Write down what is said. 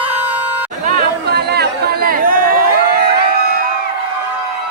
आप्पा आलाय, आप्पा आलाय.